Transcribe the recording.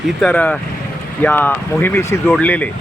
इतर या मोहिमेशी जोडलेले.